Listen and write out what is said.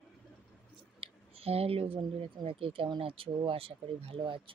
Hello বন্ধুরা, তোমরা কে কেমন আছো? আশা করি ভালো আছো।